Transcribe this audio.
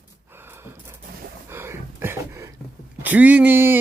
주인이.